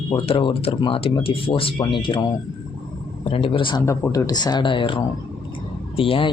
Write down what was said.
ஒருத்தரை ஒருத்தர் மாற்றி மாற்றி ஃபோர்ஸ் பண்ணிக்கிறோம். ரெண்டு பேரும் சண்டை போட்டுக்கிட்டு சேடாயிடுறோம். இது ஏன்?